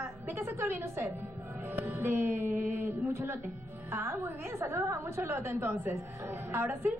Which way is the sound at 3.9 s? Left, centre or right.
Right.